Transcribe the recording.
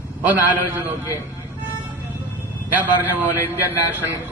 ഒന്ന് ആലോചിച്ച് നോക്കിയേ. ഞാൻ പറഞ്ഞ പോലെ ഇന്ത്യൻ നാഷണൽ